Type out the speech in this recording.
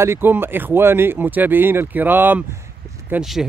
عليكم اخواني متابعينا الكرام.